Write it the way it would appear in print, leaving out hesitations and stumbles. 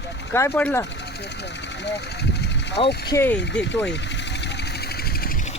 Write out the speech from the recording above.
काय पडला? ओके, देतोय.